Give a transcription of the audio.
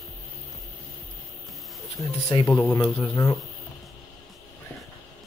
I'm just going to disable all the motors now.